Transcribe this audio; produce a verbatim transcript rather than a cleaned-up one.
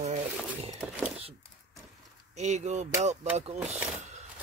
Alrighty, some Eagle belt buckles.